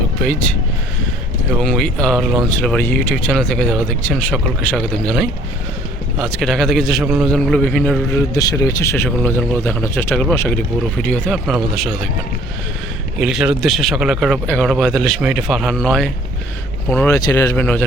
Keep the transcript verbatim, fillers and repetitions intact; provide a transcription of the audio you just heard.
Page এবং we are launch lover YouTube channel থেকে যারা দেখছেন, সকলকে স্বাগতম জানাই। আজকে ঢাকা থেকে যে সকল নৌযানগুলো বিভিন্ন রুটের উদ্দেশ্যে রয়েছে, সে সকল নৌযানগুলো দেখানোর চেষ্টা করবো। আশা করি পুরো ভিডিওতে আপনারা আমাদের সাথে দেখবেন। ইলিশার উদ্দেশ্যে সকাল এগারোটা এগারোটা পঁয়তাল্লিশ মিনিটে ফারহান নয়, পনেরোয় ছেড়ে আসবে নৌযান।